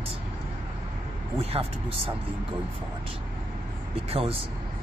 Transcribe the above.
We have to do something going forward because